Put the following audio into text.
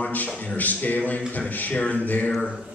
And are scaling, kind of sharing their